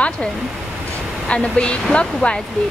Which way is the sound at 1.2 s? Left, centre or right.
Left.